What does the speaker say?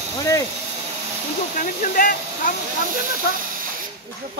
अरे उनको कनेक्शन दे, काम करना था।